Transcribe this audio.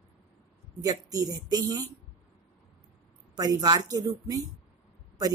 व्यक्ति रहते हैं परिवार के रूप में।